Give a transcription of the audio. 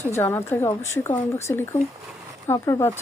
জানার থাকে অবশ্যই কমেন্ট বক্সে লিখুন। আপনার বাচ্চা।